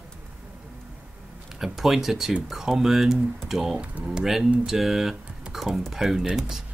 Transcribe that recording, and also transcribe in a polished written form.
A pointer to common.renderComponent.